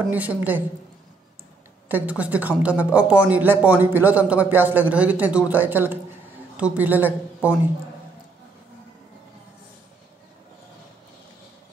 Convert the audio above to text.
नीचे में देख देख कुछ दिखाऊं तो मैं। ओ पानी ले, पानी पी लो तुम, तुम्हें प्यास लग रही है, कितनी दूर तक चल के तू पी ले, ले पानी।